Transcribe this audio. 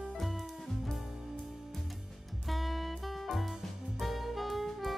(no speech)